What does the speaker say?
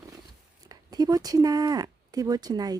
티보치나.